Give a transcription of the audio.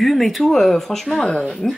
Et tout, franchement, nickel.